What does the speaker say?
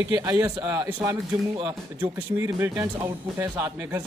AKIS Islamic Jammu जो Kashmir militants output है, साथ में।